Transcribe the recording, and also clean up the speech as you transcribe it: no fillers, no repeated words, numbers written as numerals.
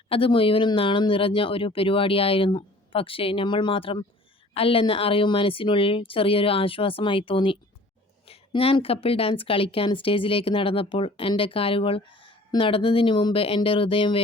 അത് മുഴുവനും നാണം നിറഞ്ഞ ഒരു പരിപാടിയായിരുന്നു. പക്ഷേ നമ്മൾ മാത്രം അല്ലെന്ന അറിവ് മനസ്സിനുള്ളിൽ ചെറിയൊരു ആശ്വാസമായി തോന്നി. ഞാൻ കപ്പിൾ ഡാൻസ് കളിക്കാൻ സ്റ്റേജിലേക്ക് നടന്നപ്പോൾ എന്റെ കാലുകൾ നടന്നതിനു മുമ്പേ എന്റെ ഹൃദയം.